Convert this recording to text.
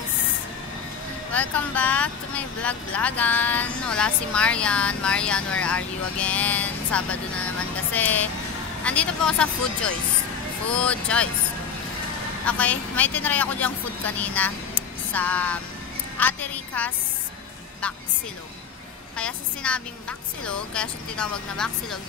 Welcome back to my vlog-vlogan. Wala si Marian. Marian, where are you again? Sabado na naman kasi. Andito po ako sa Food Choice. Food Choice. Okay, may tinry ako diyang food kanina sa Ate Rica's Bacsilog. Kaya sa sinabing Bacsilog, kaya siya tinawag na Bacsilog.